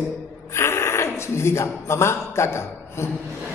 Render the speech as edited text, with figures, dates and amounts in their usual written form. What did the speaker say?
Significa mamá caca.